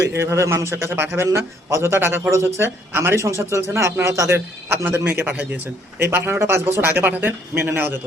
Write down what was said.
এভাবে মানুষের কাছে পাঠাবেন না, অযথা টাকা খরচ হচ্ছে, আমারই সংসার চলছে না, আপনারা আপনাদের মেয়েকে পাঠিয়ে দিয়েছেন। এই পাঠানোটা 5 বছর আগে পাঠাতেন, মেনে নেওয়া যেত।